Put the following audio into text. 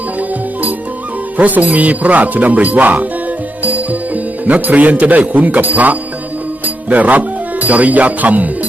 เพราะทรงมีพระราชดำริว่า นักเรียนจะได้คุ้นกับพระ ได้รับจริยธรรม